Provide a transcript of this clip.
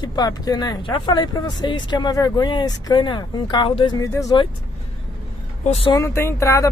Equipar, porque, né, já falei pra vocês que é uma vergonha a Scania, um carro 2018. O som não tem entrada.